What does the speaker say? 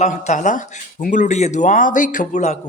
அல்லாஹ் தாலா உங்களுடைய துஆவை கபூலாக்கும்.